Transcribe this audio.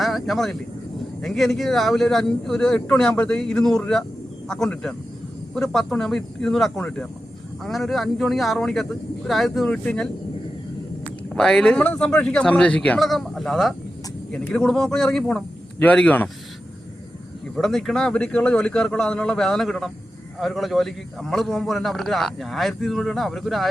ഞാൻ പറഞ്ഞില്ലേ, എങ്കിൽ എനിക്ക് രാവിലെ ഒരു 8 മണിയാകുമ്പോഴത്തേക്ക് 200 രൂപ അക്കൗണ്ട് ഇട്ട് തരണം. ഒരു 10 മണിയാകുമ്പോൾ 200 അക്കൗണ്ട് ഇട്ട് തരണം. അങ്ങനെ ഒരു 5 മണി 6 മണിക്കകത്ത് ഒരു 1200 ഇട്ട് കഴിഞ്ഞാൽ വയല് നമ്മളെ സംരക്ഷിക്കാം. സംരക്ഷിക്കാം. നമ്മളൊക്കെ അല്ലാതെ എനിക്കൊരു കുടുംബം മക്കളും ഇറങ്ങി പോകണം, ജോലിക്ക് വേണം. ഇവിടെ നിൽക്കണ അവർക്കുള്ള ജോലിക്കാർക്കുള്ള അതിനുള്ള വേതനം കിട്ടണം. അവർക്കുള്ള ജോലിക്ക് നമ്മൾ പോകുമ്പോൾ തന്നെ അവർക്ക് ഞാൻ 1200 ഇടണം, അവർക്കൊരു.